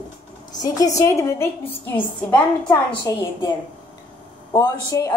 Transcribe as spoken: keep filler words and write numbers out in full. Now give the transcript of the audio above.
Sekiz şeydi, bebek bisküvisi. Ben bir tane şey yedim. O şey.